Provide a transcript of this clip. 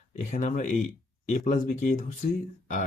এখানে আমরা এই এ প্লাস বিকে এ ধরছি আর।